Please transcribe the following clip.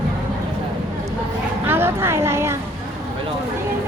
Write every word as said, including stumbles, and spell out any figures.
เอาแล้วถ่ายอะไรอ่ะ ไปลอง